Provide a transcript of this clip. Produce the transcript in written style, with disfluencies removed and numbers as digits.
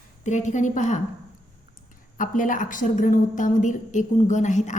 तर या ठिकाणी पहा, आपल्याला अक्षरगणवृत्तामधील एकूण गण आहेत.